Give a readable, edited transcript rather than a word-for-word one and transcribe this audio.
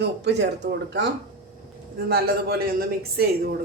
ഉപ്പ് ചേർത്ത് കൊടുക്കാം. ഇത് നല്ലതുപോലെ ഒന്ന് മിക്സ് ചെയ്ത് കൊടുക്കാം.